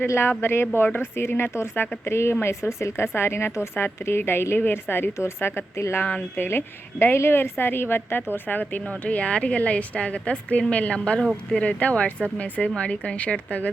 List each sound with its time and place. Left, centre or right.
0.1 s a woman's voice: left
5.7 s speech: left
6.3 s a woman's voice: left